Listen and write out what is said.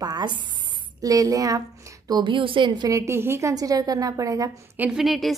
पास ले लें आप तो भी उसे इन्फिनिटी ही कंसिडर करना पड़ेगा। इन्फिनिटी।